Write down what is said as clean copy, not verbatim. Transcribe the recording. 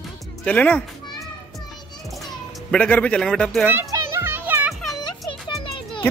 चले ना बेटा, घर पे चलेंगे बेटा अब तो यार।